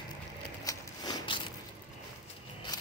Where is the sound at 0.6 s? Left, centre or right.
Centre.